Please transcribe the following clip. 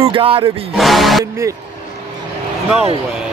You gotta be kidding me. No way.